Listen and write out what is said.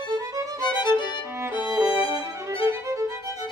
(no speech)